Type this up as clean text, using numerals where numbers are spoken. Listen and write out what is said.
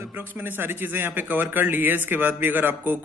Approx मैंने सारी चीजें यहाँ पे कवर कर ली है। इसके बाद भी अगर आपको